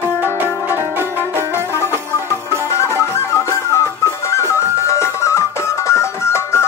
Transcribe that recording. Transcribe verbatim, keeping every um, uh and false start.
(no speech)